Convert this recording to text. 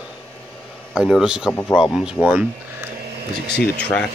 I noticed a couple problems. One, as you can see, the track